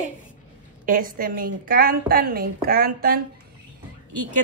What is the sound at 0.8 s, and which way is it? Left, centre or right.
A woman's voice, right.